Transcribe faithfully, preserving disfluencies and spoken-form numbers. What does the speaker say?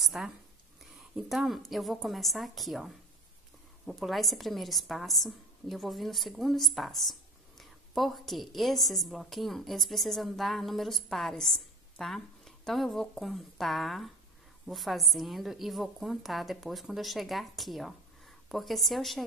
Tá? Então, eu vou começar aqui, ó. Vou pular esse primeiro espaço e eu vou vir no segundo espaço. Porque esses bloquinhos, eles precisam dar números pares, tá? Então, eu vou contar, vou fazendo e vou contar depois quando eu chegar aqui, ó. Porque se eu chegar